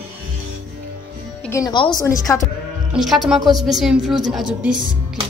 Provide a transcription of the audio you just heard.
Wir gehen raus und ich cutte mal kurz, bis wir im Flur sind. Also bis gleich.